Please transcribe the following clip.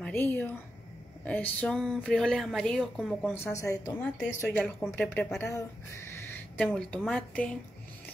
Amarillos. Son frijoles amarillos como con salsa de tomate. Estos ya los compré preparados. Tengo el tomate.